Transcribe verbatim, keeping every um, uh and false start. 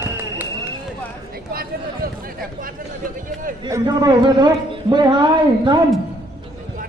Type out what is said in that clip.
Điểm cho cầu thủ Việt Úc mười hai năm.